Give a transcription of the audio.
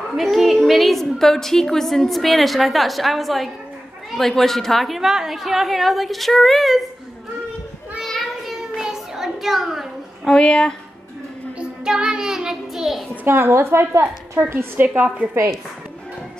Minnie's boutique was in Spanish, and I thought, I was like, what is she talking about? And I came out here and I was like, it sure is. My is done. Oh yeah? It's done and it's dead. It's gone. Well, let's wipe that turkey stick off your face.